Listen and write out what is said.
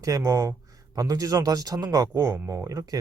이렇게 뭐 반등 지점 다시 찾는 것 같고, 뭐 이렇게.